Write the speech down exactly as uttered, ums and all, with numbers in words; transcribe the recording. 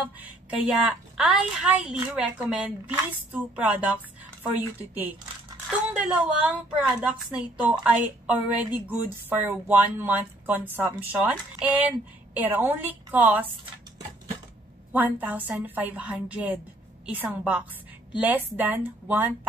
Kaya, I highly recommend these two products for you to take. Itong dalawang products na ito ay already good for one month consumption and it only cost one thousand five hundred isang box. Less than one